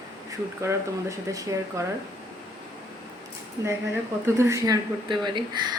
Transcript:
Shoot করার, তোমাদের সাথে শেয়ার করার। দেখা যাক কতদূর শেয়ার করতে পারি।